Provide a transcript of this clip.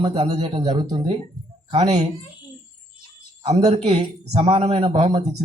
బహుమతి అందజేయడం జరుగుతుంది. కానీ అందరికీ సమానమైన బహుమతి ఇచ్చిన.